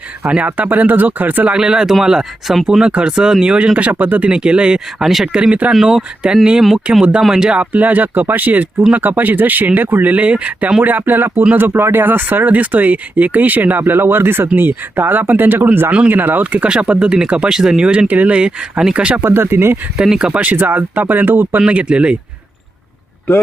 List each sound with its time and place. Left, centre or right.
0.4 s speech: right
1.5 s speech: centre
5.3 s speech: right
5.7 s speech: centre; by 7.0 s right
7.2 s speech: centre
7.6 s speech: right
10.8 s speech: right
15.9 s speech: right
16.1 s speech: right
16.7 s speech: centre
19.2 s speech: right
20.0 s speech: centre
20.4 s speech: right
21.7 s speech: right